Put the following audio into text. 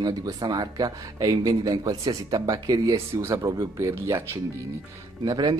Di questa marca è in vendita in qualsiasi tabaccheria e si usa proprio per gli accendini. Ne prendi.